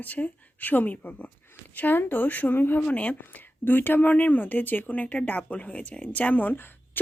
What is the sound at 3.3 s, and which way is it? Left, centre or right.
A woman's voice, left.